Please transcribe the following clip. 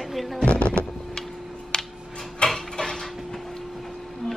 Reloaded.